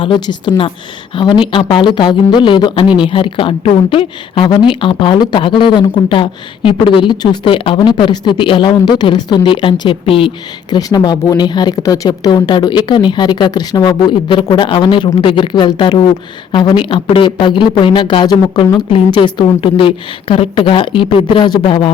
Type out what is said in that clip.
ఆలోచిస్తున్నా, అవని ఆ పాలు తాగిందో లేదో అని నిహారిక అంటూ ఉంటే, అవని ఆ పాలు తాగలేదనుకుంటా, ఇప్పుడు వెళ్ళి చూస్తే అవని పరిస్థితి ఎలా ఉందో తెలుస్తుంది అని చెప్పి కృష్ణబాబు నిహారికతో చెప్తూ ఉంటాడు. ఇక నిహారిక కృష్ణబాబు ఇద్దరు కూడా అవని రూమ్ దగ్గరికి వెళ్తారు. అవని అప్పుడే పగిలిపోయిన గాజు ముక్కలను క్లీన్ చేస్తూ ఉంటుంది. కరెక్ట్గా ఈ పెద్దిరాజు బావ